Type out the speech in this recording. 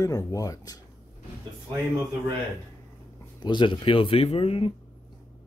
Or what? The Flame of the Red. Was it a POV version?